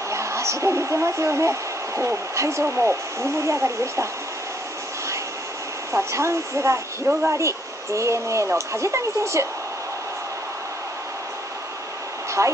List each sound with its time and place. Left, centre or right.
0.1 s speech: right
5.9 s speech: right
12.4 s speech: right